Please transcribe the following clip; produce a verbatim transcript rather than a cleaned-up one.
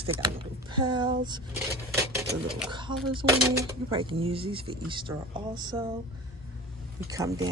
They got little pearls, the little colors on it. You probably can use these for Easter also. We come down.